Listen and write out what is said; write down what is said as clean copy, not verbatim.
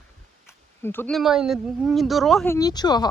Тут немає ні дороги, нічого.